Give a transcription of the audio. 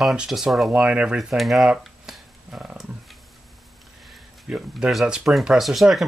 Punch to sort of line everything up. There's that spring presser, so I can